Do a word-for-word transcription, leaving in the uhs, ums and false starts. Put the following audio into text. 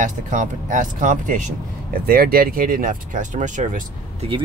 Ask the, comp- ask the competition if they are dedicated enough to customer service to give you.